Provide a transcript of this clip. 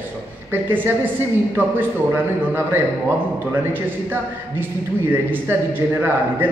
Perché se avesse vinto a quest'ora noi non avremmo avuto la necessità di istituire gli stati generali.